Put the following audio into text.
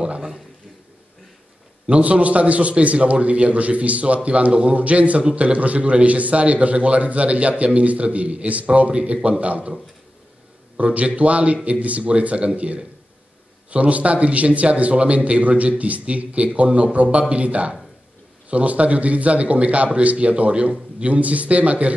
Lavoravano. Non sono stati sospesi i lavori di via Crocefisso, attivando con urgenza tutte le procedure necessarie per regolarizzare gli atti amministrativi, espropri e quant'altro, progettuali e di sicurezza cantiere. Sono stati licenziati solamente i progettisti che con probabilità sono stati utilizzati come capro espiatorio di un sistema che